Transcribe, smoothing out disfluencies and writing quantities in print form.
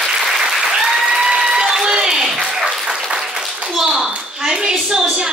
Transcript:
各位，我还没瘦下。